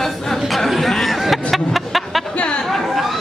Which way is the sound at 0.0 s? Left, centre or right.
Centre.